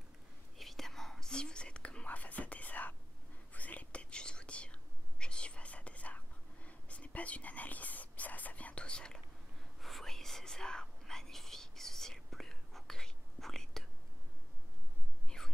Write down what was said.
Évidemment, si vous êtes comme moi face à des arbres, vous allez peut-être juste vous dire, je suis face à des arbres. Ce n'est pas une analyse, ça vient tout seul. Vous voyez ces arbres magnifiques, ce ciel bleu ou gris, ou les deux. Mais vous